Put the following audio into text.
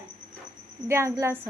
द्या ग्लास.